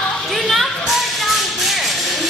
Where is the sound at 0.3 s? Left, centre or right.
Centre.